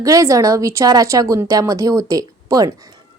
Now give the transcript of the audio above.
सगळेजण विचाराच्या गुंत्यामध्ये होते. पण.